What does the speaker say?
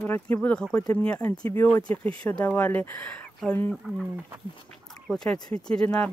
Врать не буду, какой-то мне антибиотик еще давали. Получается, ветеринар.